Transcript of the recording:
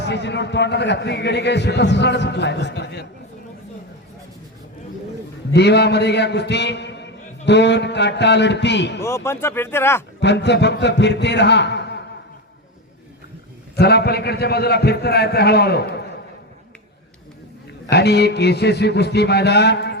500ची note तोंडात घातली की गडी काही सुटा सुसाट सुटलाय. देवामध्ये घ्या कुस्ती, दोन काटा लढती. हो, पंच फिरते राहा. पंच फक्त फिरते राहा. चला, पलीकडच्या बाजूला फिरते राहायचं हळूहळू. आणि एक यशस्वी कुस्ती मैदान.